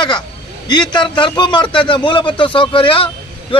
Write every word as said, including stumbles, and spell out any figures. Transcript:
ಈ ಥರ ದರ್ಭ ಮಾಡ್ತಾ ಇದ್ದ ಮೂಲಭೂತ ಸೌಕರ್ಯ.